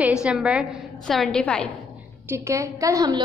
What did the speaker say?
Page number 75। ठीक है, कल हम लोग।